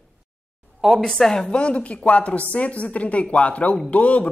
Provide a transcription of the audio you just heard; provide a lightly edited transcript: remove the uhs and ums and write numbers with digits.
Observando que 434 é o dobro